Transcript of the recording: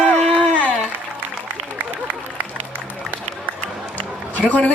ขอทุกคน